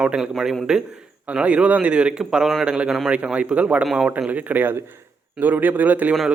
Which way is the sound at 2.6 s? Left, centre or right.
Centre.